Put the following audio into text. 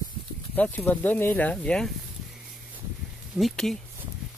Là, tu vas te donner, là, viens. Niki.